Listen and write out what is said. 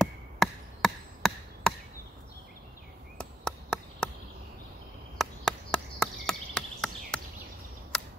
(no speech)